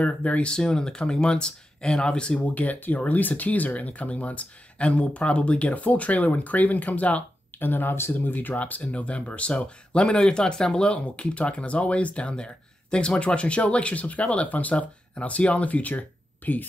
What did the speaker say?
Very soon in the coming months, and obviously we'll get, or at least a teaser in the coming months, and we'll probably get a full trailer when Kraven comes out, and then obviously the movie drops in November. So let me know your thoughts down below, and we'll keep talking as always down there. Thanks so much for watching the show. Like, share, subscribe, all that fun stuff, and I'll see you all in the future. Peace.